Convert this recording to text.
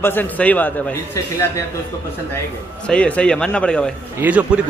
Percent सही बात है भाई। दिल से खिलाते हैं तो उसको पसंद आएगा। सही है, सही है, मानना पड़ेगा भाई। ये जो पूरी।